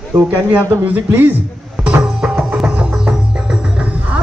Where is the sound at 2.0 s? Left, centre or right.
Centre.